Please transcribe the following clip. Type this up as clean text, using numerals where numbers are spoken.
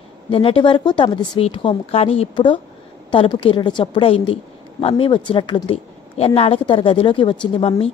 నిన్నటి వరకు తమది స్వీట్ హోమ్, కానీ ఇప్పుడు తలుపు కిర్రుడు చప్పుడైంది. మమ్మీ వచ్చినట్లుంది. ఎన్నాళ్ళకి తన గదిలోకి వచ్చింది మమ్మీ.